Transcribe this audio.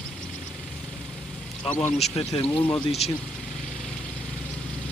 Kabarmış peteğim olmadığı için.